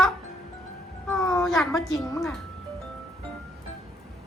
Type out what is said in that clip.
โอ้ ย้านบ่จริงมึงอะ